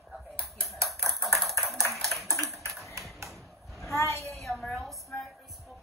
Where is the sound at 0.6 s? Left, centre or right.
Centre.